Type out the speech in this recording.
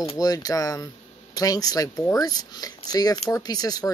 Wood planks, like boards. So you get 4 pieces for